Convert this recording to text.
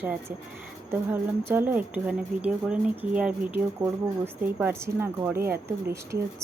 আছে। তো ভাবলাম চলো একটুখানি ভিডিও করে নিই। কী আর ভিডিও করব বুঝতেই পারছি না, ঘরে এত বৃষ্টি হচ্ছে।